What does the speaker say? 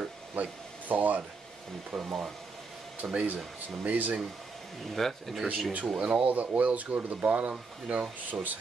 Like thawed when you put them on. It's amazing. It's an amazing, That's interesting tool. And all the oils go to the bottom, you know, so it's